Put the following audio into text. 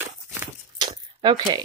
Okay,